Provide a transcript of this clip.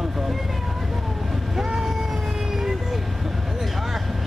From. Yay! There they are.